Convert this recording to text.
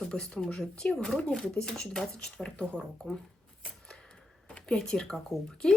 Особистому житті в грудні 2024 року. П'ятірка кубків.